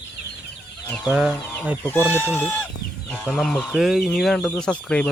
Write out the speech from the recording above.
അപ്പോൾ ഇപ്പോൾ കുറഞ്ഞിട്ടുണ്ട്. അപ്പം നമുക്ക് ഇനി വേണ്ടത് സബ്സ്ക്രൈബേഴ്സ്.